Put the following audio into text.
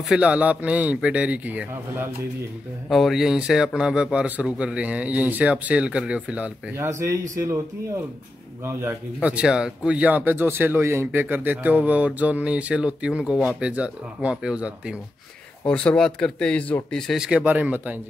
फिलहाल आपने यहीं पे डेयरी की है? हाँ, फिलहाल डेयरी यहीं पे है। और यहीं से अपना व्यापार शुरू कर रहे हैं, यहीं से आप सेल कर रहे हो फिलहाल पे? यहाँ से ही सेल होती है और गांव जाके भी। अच्छा, कोई यहाँ पे जो सेल हो यहीं पे कर देते हो और जो नहीं सेल होती उनको वहाँ पे हो जाती है वो। और शुरुआत करते हैं इस जोटी से, इसके बारे में बताएं जी।